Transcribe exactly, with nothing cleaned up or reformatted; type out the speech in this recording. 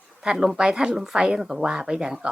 ธาตุลมไปธาตุลมไฟก็ว่าไปอย่างก็